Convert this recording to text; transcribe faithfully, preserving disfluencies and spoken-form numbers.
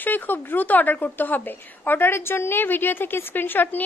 খুব দ্রুত অর্ডার করতে হবে। অর্ডারের জন্য ভিডিও থেকে স্ক্রিনশট নিয়ে।